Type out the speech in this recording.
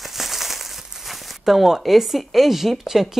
Então, ó, esse Egyptian aqui,